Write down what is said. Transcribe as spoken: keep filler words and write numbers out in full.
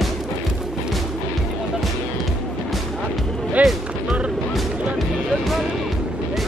Hey, motor.